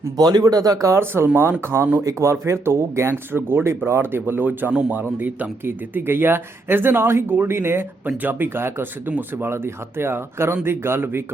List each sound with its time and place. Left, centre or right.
0.2 s speech: right
0.9 s a man's voice: right